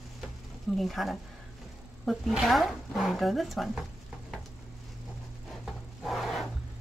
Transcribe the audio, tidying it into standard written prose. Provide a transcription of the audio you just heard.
You can kind of flip these out, and we go to this one.